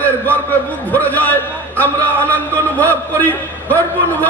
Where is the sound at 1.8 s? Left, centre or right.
Left.